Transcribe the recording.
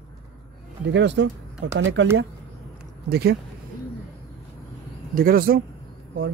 देखिए दोस्तों, और कनेक्ट कर लिया। देखिए दोस्तों, और।